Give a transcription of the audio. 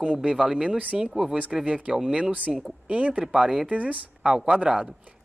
Como b vale menos 5, eu vou escrever aqui, ó, menos 5 entre parênteses ao quadrado.